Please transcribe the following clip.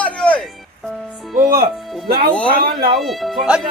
ઓવે, લાવું ખાવાનું લાવું.